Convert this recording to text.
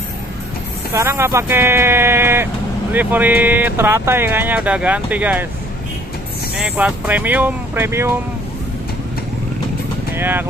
Sekarang nggak pakai livery teratai, kayaknya udah ganti guys. Ini kelas premium, premium. Ya,